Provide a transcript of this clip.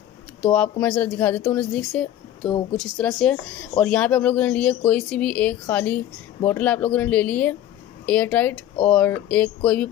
तो आपको मैं ज़रा दिखा देता हूँ नज़दीक से। तो कुछ इस तरह से है। और यहाँ पे हम लोगों ने लिए कोई सी भी एक खाली बॉटल आप लोगों ने ले ली है एयर टाइट, और एक कोई भी।